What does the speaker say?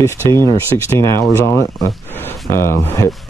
15 or 16 hours on it. It